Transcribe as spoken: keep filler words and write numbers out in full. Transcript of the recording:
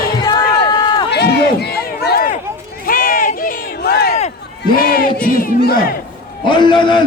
지금 예 외치겠습니다. 언론은.